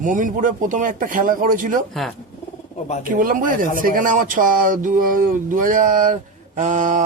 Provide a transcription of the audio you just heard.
মমিনপুরে প্রথমে একটা খেলা করেছিল। হ্যাঁ, কি বললাম বুঝেছেন? সেখানে আমার 2000।